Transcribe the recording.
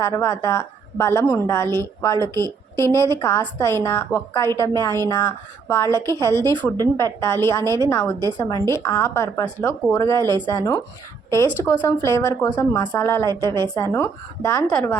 తర్వాత బలం ఉండాలి వాళ్ళకి. తినేది కాస్త అయినా ఒక్క ఐటమే అయినా వాళ్ళకి హెల్తీ ఫుడ్ని పెట్టాలి అనేది నా ఉద్దేశం అండి. ఆ పర్పస్లో కూరగాయలు వేసాను. టేస్ట్ కోసం, ఫ్లేవర్ కోసం మసాలాలు అయితే వేసాను. దాని తర్వాత.